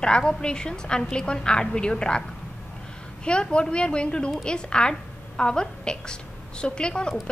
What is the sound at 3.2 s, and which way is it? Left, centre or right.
A woman's voice, centre.